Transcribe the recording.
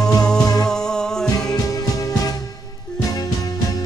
ย